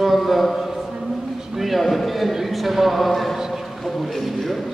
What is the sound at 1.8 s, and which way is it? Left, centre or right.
A man's voice, centre.